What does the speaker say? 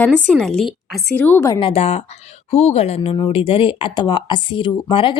ಕನಸಿನಲ್ಲಿ ಹಸಿರು ಬಣ್ಣದ ಹೂಗಳನ್ನು ನೋಡಿದರೆ ಅಥವಾ ಹಸಿರು ಮರಗಳ.